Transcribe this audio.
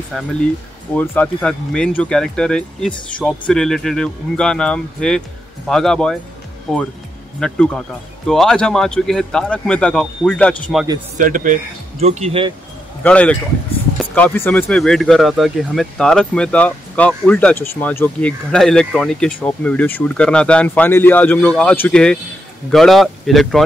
Family और साथ ही साथ मेन जो कैरेक्टर है इस शॉप से रिलेटेड है, उनका नाम है बागा बॉय और नट्टू काका। तो आज हम आ चुके हैं तारक मेहता का उल्टा चश्मा के सेट पे, जो कि है गड़ा इलेक्ट्रॉनिक्स। काफ़ी समय से मैं वेट कर रहा था कि हमें तारक मेहता का उल्टा चश्मा, जो कि एक गड़ा इलेक्ट्रॉनिक के शॉप में वीडियो शूट करना था। एंड फाइनली आज हम लोग आ चुके हैं गड़ा इलेक्ट्रॉनिक।